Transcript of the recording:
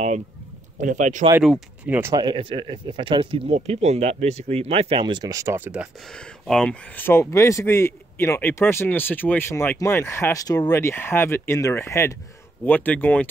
And if I try to, you know, if I try to feed more people than that, basically my family is going to starve to death. So basically, a person in a situation like mine has to already have it in their head what they're going